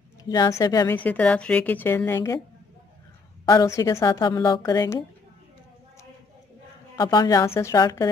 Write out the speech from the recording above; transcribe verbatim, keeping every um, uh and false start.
यहाँ से भी हम इसी तरह थ्री की चेन लेंगे और उसी के साथ हम लॉक करेंगे। अब हम यहाँ से स्टार्ट करें।